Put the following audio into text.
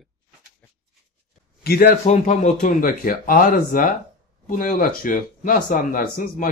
Gider pompa motorundaki arıza buna yol açıyor. Nasıl anlarsınız?